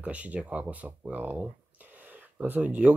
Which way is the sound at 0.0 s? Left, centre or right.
Centre.